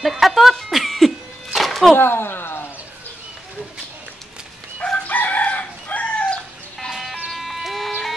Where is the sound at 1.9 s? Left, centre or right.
Left.